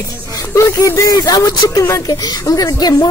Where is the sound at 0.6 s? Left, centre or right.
Left.